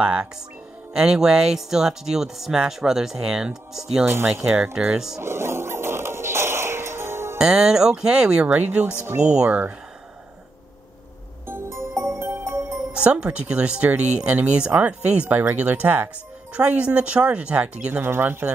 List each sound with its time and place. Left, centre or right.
0.0 s speech: centre
5.2 s music: right
7.3 s speech: centre
8.5 s speech: right
11.4 s music: right
12.9 s speech: centre
18.0 s speech: right